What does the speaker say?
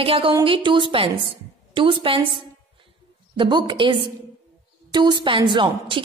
क्या कहूंगी? 2 spans, 2 spans, the book is 2 spans long, ठीक।